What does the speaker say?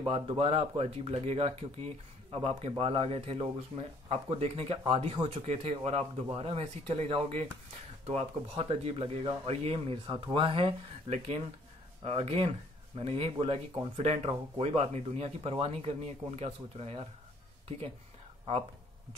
बाद दोबारा आपको अजीब लगेगा, क्योंकि अब आपके बाल आ गए थे, लोग उसमें आपको देखने के आदी हो चुके थे और आप दोबारा वैसे ही चले जाओगे तो आपको बहुत अजीब लगेगा। और ये मेरे साथ हुआ है, लेकिन अगेन मैंने यही बोला कि कॉन्फिडेंट रहो, कोई बात नहीं, दुनिया की परवाह नहीं करनी है कौन क्या सोच रहा है यार, ठीक है। आप।